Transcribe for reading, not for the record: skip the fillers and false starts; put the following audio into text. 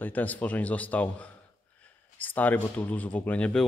Tutaj ten sworzeń został stary, bo tu luzu w ogóle nie było.